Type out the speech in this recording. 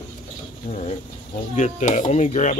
All right, I'll get that. Let me grab